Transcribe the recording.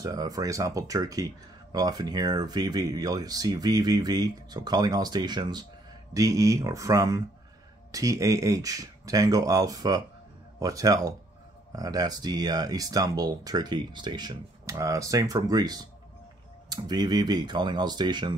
For example, Turkey, you'll often hear VV, you'll see VVV, so calling all stations, DE or from TAH, Tango Alpha Hotel. That's the Istanbul, Turkey station. Same from Greece, VVV, calling all stations.